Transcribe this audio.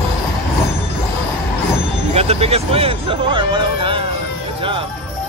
You got the biggest win so far, 109. Good job.